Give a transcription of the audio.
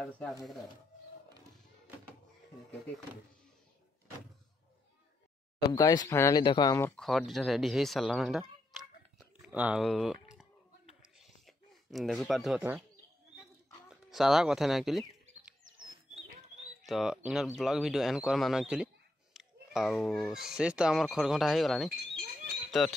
ତ guys, finally ଦେଖ, ଆମର୍ ଖଟ୍ ରେଡି ହେଇ ସାରଲାନ ଏଇଟା। ଆଉ ଦେଖିପାରୁଥିବ ତମେ, ସାଧା କଥା ନା ଆକ୍ଚୁଆଲି। ତ inner blog video and କର୍ମା ଆକ୍ଚୁଆଲି। ଆଉ ଶେଷ ତ ଆମର୍ ଖଟ୍ ଘଣ୍ଟା ହେଇଗଲାନି। ତ।